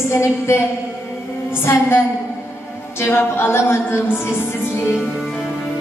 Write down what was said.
Seslenip de senden cevap alamadığım sessizliği.